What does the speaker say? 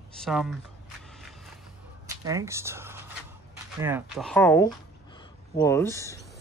Some angst. Now, the hole was